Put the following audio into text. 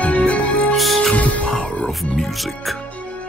Memories through the power of music.